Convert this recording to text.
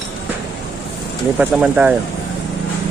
Lipat naman tayo.